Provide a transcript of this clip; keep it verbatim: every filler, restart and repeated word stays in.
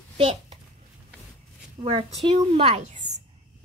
Bip were two mice.